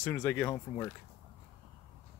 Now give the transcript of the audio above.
Soon as I get home from work.